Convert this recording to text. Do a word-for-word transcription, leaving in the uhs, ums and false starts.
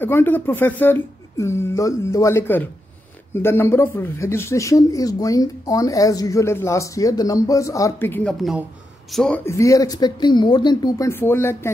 According to the Professor Lolayekar, the number of registration is going on as usual as last year. The numbers are picking up now. So we are expecting more than two point four lakh.